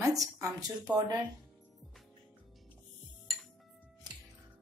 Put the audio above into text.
चम्मच आमचूर पाउडर।